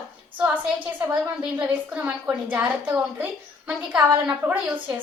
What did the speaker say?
So ఆ save చేసే బదులు మనం దీంట్లో వేసుకున్నాం అనుకోండి, జాగ్రత్తగా ఉంటుంది, మనకి కావాలన్నప్పుడు కూడా యూస్ చేసుకోవచ్చు.